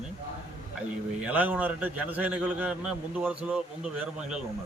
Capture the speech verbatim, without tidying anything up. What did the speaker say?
అది ఎలాగ ఉన్నారంటే జన సైనికుల కన్నా ముందు వరుసలో ముందు వీర మహిళలు ఉన్నారు.